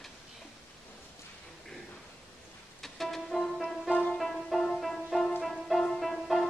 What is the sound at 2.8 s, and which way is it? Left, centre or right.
Music, centre.